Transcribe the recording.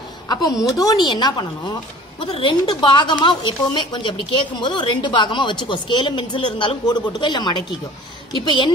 அப்போ நீ என்ன பண்ணணும், முதல் ரெண்டு பாகமா எப்பவுமே கொஞ்சம் இப்படி கேட்கும் போது ஒரு ரெண்டு பாகமா வச்சுக்கோ. ஸ்கேலும் பென்சில் இருந்தாலும் கோடு போட்டுக்கோ, இல்ல மடக்கிக்கோ. இப்ப என்ன